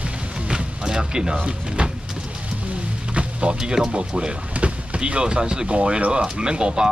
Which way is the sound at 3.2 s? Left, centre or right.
Right.